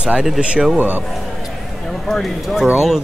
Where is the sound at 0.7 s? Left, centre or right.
Right.